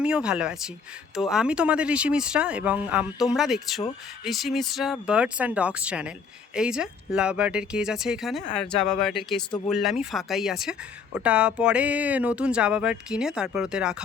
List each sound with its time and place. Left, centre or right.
0.0 s speech: centre